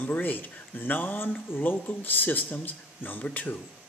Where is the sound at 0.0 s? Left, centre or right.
Left.